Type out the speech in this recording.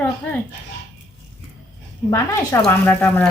টক হয়, বানায় সব আমরা টামরা।